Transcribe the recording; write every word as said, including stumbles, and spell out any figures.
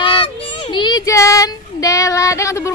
Di jendela. Tengok tuh burung.